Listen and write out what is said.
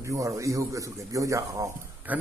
ပြောရတော့အေးဟုတ်ကဲ့ဆိုကပြောကြအောင်။ ဒါ